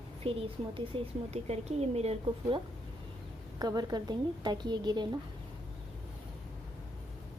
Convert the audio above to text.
फिर स्मूथी से स्मूथी करके ये मिरर को पूरा कवर कर देंगे ताकि ये गिरे ना।